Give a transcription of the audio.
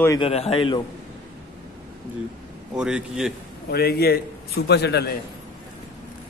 इधर है high low जी, और एक ये सुपर शटल है।